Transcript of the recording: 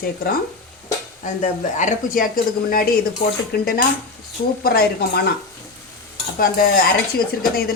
சேர்க்குறோம். அந்த அரைப்பு சேர்க்கிறதுக்கு முன்னாடி இது போட்டு கிண்டுனா சூப்பராக இருக்கும் மணம். அப்போ அந்த அரைச்சி வச்சுருக்கிறத இதில்.